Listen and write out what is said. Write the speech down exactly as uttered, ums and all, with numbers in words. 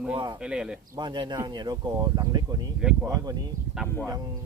เพราะว่า เอเล่เลย บ้านยายนางเนี่ยเราก่อหลังเล็กกว่านี้ เล็กกว่า น้อยกว่านี้ ต่ำกว่า ยัง